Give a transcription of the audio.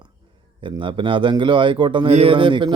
എന്നാൽ പിന്നെ അതെങ്കിലും ആയിക്കോട്ടെ എന്ന് കരുതി ഇവിടെ നിൽക്കുക.